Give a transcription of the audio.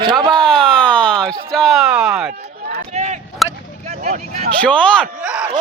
সাবাস, 4। শট।